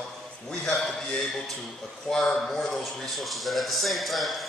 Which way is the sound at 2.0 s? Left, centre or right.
Centre.